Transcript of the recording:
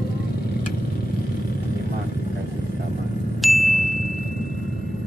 Ini mah kayak sama.